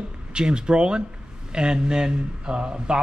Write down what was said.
James Brolin, and then Bob.